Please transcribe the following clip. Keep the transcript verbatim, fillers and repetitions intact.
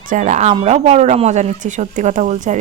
বাচ্চারা, আমরাও বড়রা মজা নিচ্ছি, সত্যি কথা বলছি। আর।